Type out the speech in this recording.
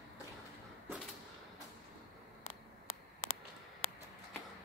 (no speech)